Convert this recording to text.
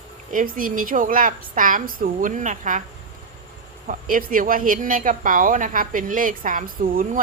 FC มีโชคลาภ30นะคะ FC ว่าเห็นในกระเป๋านะคะ เป็นเลข30งวด